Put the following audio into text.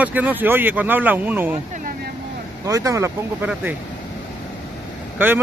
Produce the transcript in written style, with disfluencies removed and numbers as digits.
Es que no se oye cuando habla uno. Póntela, mi amor. No, ahorita me la pongo, espérate.